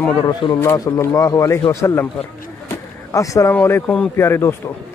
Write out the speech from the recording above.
रसूलुल्लाह सल्लल्लाहु अलैहि वसल्लम पर। अस्सलाम वालेकुम प्यारे दोस्तों।